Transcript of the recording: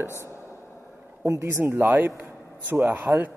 Um diesen Leib zu erhalten.